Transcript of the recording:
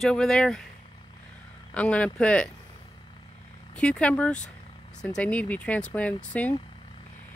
Over there, I'm going to put cucumbers since they need to be transplanted soon.